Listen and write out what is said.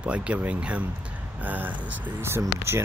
by giving him some